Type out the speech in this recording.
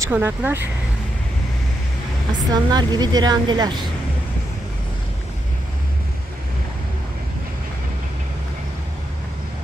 Konaklar aslanlar gibi direndiler.